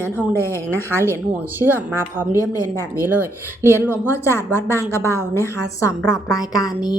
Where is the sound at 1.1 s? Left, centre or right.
Centre.